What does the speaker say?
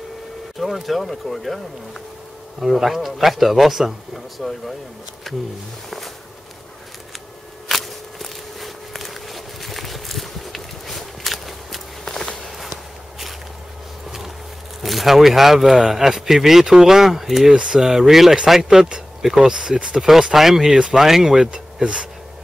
Så orienterer meg hvor jeg er nå. Han er jo rett over oss. Ja, så er jeg veien. And here we have FPV Tore. He is real excited because it's the first time he is flying with his.